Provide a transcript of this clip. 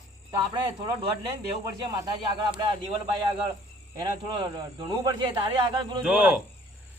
તો આપણે થોડો દોઢ લઈને બેહવું પડશે માતાજી આગળ, આપણે આ દેવલબાઈ આગળ એને થોડો ધૂણવું પડશે તારે આગળ પેલું. જો.